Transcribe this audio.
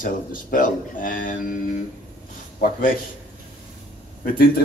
Hetzelfde spel. En pakweg. Het internet.